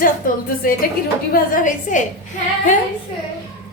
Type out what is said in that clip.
তুলতেছে, এটা কি রুটি ভাজা হয়েছে? হ্যাঁ।